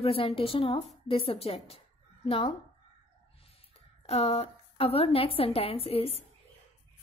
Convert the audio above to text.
Presentation of this subject. Now, our next sentence is.